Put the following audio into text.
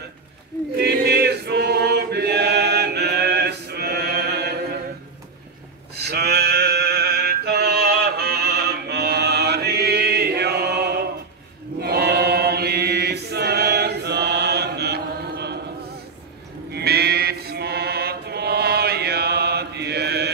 I izgubljene sve. Sveta Marijo, moli se za nas, mi smo tvoja djeca.